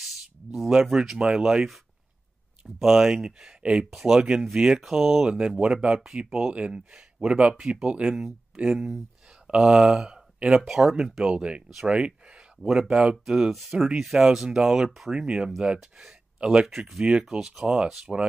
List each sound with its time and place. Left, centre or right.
0.6 s speech: centre
10.6 s speech: centre
11.2 s speech: right
16.6 s speech: centre